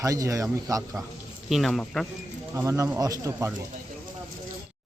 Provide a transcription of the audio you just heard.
ভাইজি হয়, আমি কাকা। কি নাম আপনার? আমার নাম অষ্ট পাড়ুই।